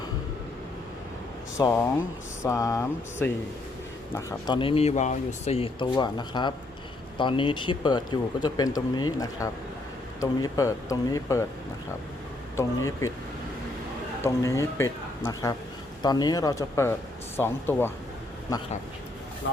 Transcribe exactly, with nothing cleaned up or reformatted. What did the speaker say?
สอง สาม สี่ นะครับ ตอนนี้มีวาล์วอยู่ สี่ ตัวนะครับ ตอนนี้ที่เปิดอยู่ก็จะเป็นตรงนี้นะครับ ตรงนี้เปิด ตรงนี้เปิดนะครับ ตรงนี้ปิด ตรงนี้ปิดนะครับ ตอนนี้เราจะเปิด สอง ตัวนะครับ